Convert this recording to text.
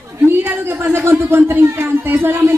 Mira lo que pasa con tu contrincante. Solamente.